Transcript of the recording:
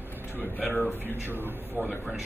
to a better future for the Crenshaw.